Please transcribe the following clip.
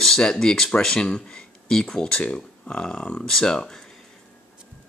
Set the expression equal to. So.